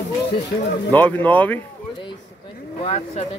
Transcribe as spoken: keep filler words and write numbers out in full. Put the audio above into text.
nove nove. três, cinquenta e quatro, setenta.